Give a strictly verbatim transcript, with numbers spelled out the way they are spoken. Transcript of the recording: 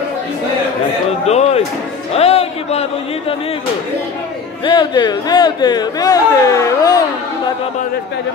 Já são dois. Ai, que bola bonita, amigo. Meu Deus, meu Deus, meu Deus. Oh, que bateu a bola desse pé.